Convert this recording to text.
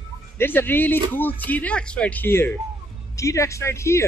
There's a really cool T-Rex right here. T-Rex right here.